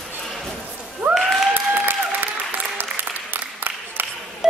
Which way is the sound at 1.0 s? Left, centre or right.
Right.